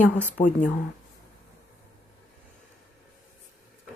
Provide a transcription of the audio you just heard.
Господнього.